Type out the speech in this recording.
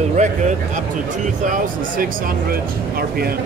Record up to 2,600 RPM.